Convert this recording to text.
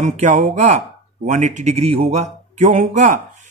क्या होगा? 180 डिग्री होगा। क्यों होगा?